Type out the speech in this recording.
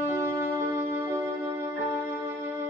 (no speech)